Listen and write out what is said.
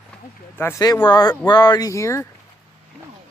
That's it? We're already here?